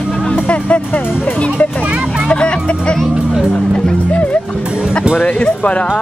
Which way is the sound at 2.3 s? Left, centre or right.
Left.